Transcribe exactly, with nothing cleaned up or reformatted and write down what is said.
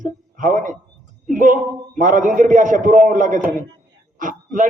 हाव नाही. गो. महाराज उंदीर बी अशा पुरवावं लागत नाही.